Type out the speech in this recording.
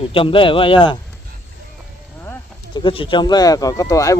Chậm lệ vậy à? Chỉ có chỉ chậm lệ có tôi ai.